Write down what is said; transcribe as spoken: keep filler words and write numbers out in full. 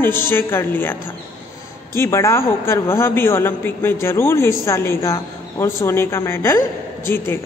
निश्चय कर लिया था कि बड़ा होकर वह भी ओलंपिक में जरूर हिस्सा लेगा और सोने का मेडल जीतेगा।